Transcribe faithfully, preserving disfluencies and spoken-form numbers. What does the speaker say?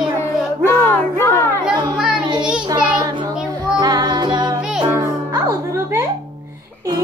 Roar, roar. No, Mommy, he said it won't a little bit. Oh, a little bit?